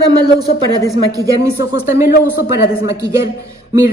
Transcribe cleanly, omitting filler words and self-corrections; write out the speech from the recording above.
Nada más lo uso para desmaquillar mis ojos, también lo uso para desmaquillar mi